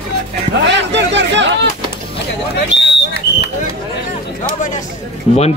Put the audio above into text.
1.